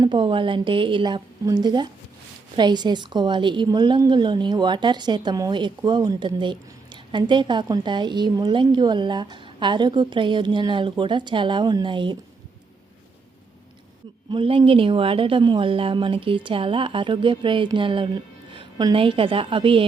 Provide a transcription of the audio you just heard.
పోవాలంటే ఇలా ముందుగా ఫ్రై చేసుకోవాలి. ఈ ముల్లంగిలోని వాటర్ శాతము ఎక్కువ ఉంటుంది. అంతేకాకుండా ఈ ముల్లంగి వల్ల ఆరోగ్య ప్రయోజనాలు కూడా చాలా ఉన్నాయి. ముల్లంగిని వాడడం వల్ల మనకి చాలా ఆరోగ్య ప్రయోజనాలు ఉన్నాయి కదా, అవి.